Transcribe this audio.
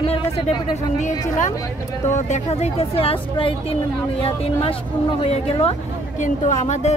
কাছে ডেপুটেশন দিয়েছিলাম, তো দেখা যাইতেছে আজ প্রায় 3 মাস পূর্ণ হয়ে গেল, কিন্তু আমাদের।